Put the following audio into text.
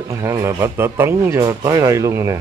Là bà đã tấn cho tới đây luôn rồi nè.